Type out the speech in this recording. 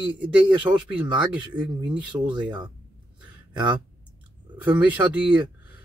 Der ihr Schauspiel mag ich irgendwie nicht so sehr. Ja. Für mich hat die.